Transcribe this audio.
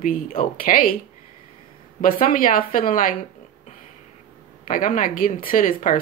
Be okay. But some of y'all feeling like I'm not getting to this person.